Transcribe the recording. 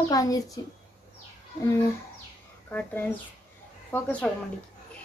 காஞ்சிருச்சு. காட்டுறேன், ஃபோக்கஸ் ஆக மாட்டேங்குது.